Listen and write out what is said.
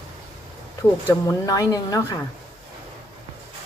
ธูปจะหมุนน้อยนึงเนาะค่ะ